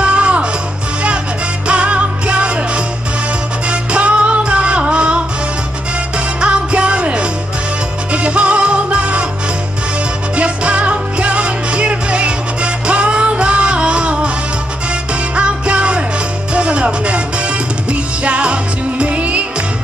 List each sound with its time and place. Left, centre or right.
0.0 s music: right
1.7 s music: right
10.3 s music: right
15.3 s music: right